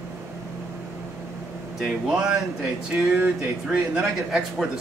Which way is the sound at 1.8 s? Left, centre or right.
Centre.